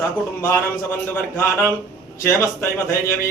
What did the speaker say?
సకుటుంబానాం సబంధువర్గాణం క్షేమస్థైమ ధైర్యమే.